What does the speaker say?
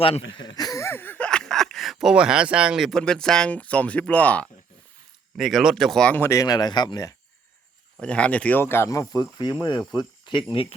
ก่อน เพราะว่าหาช่างนี่เพิ่นเป็นช่างซ่อมสิบล้อ นี่ก็รถเจ้าของเพิ่นเองนั่นแหละครับเนี่ย พ่อใหญ่หาญนี่ถือโอกาสมาฝึกฝีมือ ฝึกเทคนิค